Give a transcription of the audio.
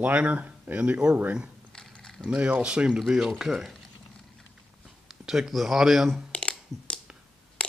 Liner and the O-ring, and they all seem to be okay. Take the hot end,